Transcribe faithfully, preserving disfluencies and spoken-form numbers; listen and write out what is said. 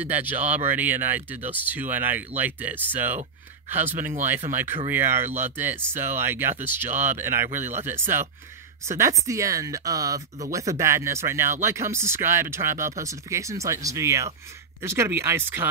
Did that job already, and I did those two, and I liked it. So, husband and wife in my career, I loved it. So I got this job, and I really loved it. So, so that's the end of the With a Badness right now. Like, comment, subscribe, and turn on bell post notifications. Like this video. There's gonna be ice cup.